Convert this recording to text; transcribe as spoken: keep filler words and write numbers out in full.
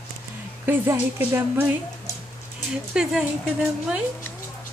Coisa rica da mãe. Coisa rica da mãe.